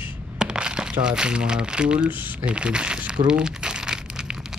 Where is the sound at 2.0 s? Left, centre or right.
Right.